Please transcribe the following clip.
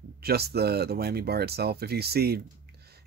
Just the whammy bar itself. If you see